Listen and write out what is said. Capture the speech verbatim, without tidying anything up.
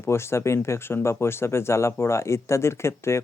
প্রস্রাবে infection বা প্রস্রাবে জ্বালা পোড়া ইত্যাদির ক্ষেত্রে।